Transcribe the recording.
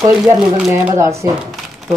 कोई भी आप नूडल ले आए बाज़ार से। तो।